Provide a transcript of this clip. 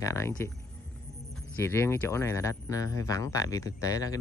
Cả đó anh chị. Chỉ riêng cái chỗ này là đất hơi vắng, tại vì thực tế là cái.